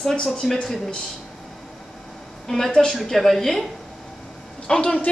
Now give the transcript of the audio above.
5 cm et demi. On attache le cavalier. En tant que tel,